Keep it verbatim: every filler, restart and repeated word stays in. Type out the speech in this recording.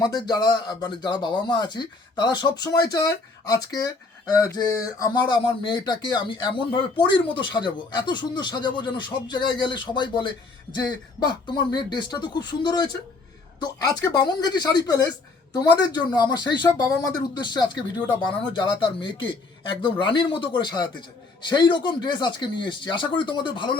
আমাদের যারা মানে যারা বাবা মা আছি, তারা সব সময় চায় আজকে আহ, যে আমার আমার মেয়েটাকে আমি এমনভাবে পরীর মতো সাজাবো, এত সুন্দর সাজাবো যেন সব জায়গায় গেলে সবাই বলে যে বাহ, তোমার মেয়ের ড্রেসটা তো খুব সুন্দর হয়েছে। তো আজকে বামনগাছি শাড়ি প্যালেস তোমাদের জন্য, আমার সেই সব বাবা মাদের উদ্দেশ্যে আজকে ভিডিওটা বানানো, যারা তার মেয়েকে একদম রানীর মতো করে সাজাতে চায়, সেই রকম ড্রেস আজকে নিয়ে এসেছি। আশা করি তোমাদের ভালো।